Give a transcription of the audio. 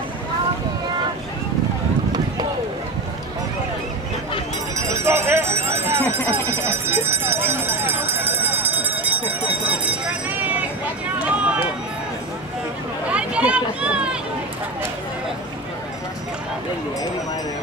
Let's go,